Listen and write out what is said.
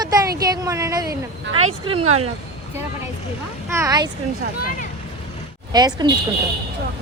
దాని కేక్ మొన్ననే తిన్నాం. ఐస్ క్రీమ్ కావాలి నాకు. ఐస్ క్రీమా? Ice cream sir. ఏ ఐస్ క్రీమ్ తీసుకుంటారు?